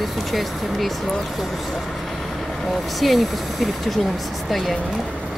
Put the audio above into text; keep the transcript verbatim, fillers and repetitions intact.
С участием рейсового автобуса. Все они поступили в тяжелом состоянии.